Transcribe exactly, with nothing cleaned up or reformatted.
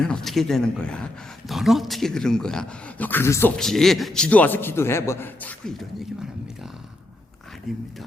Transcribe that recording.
어떻게 되는 거야? 너는 어떻게 그런 거야? 너 그럴 수 없지. 기도 와서 기도해. 뭐 자꾸 이런 얘기만 합니다. 아닙니다.